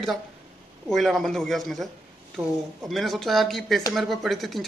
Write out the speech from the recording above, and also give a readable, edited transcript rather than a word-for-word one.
था, ऑयल आना बंद हो गया उसमें से। तो अब मैंने सोचा यार कि पैसे मेरे पास पड़े थे तीन।